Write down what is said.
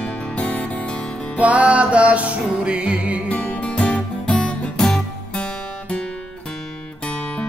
Pada šuri.